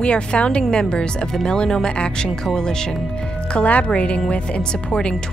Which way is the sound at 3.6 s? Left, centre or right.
Left.